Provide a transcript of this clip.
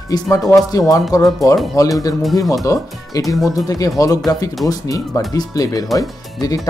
smart ওয়াচটি on করার পর হলিউডের মুভির মতো এটির মধ্য থেকে হলোগ্রাফিক রশ্মি বা ডিসপ্লে বের হয়, যেটি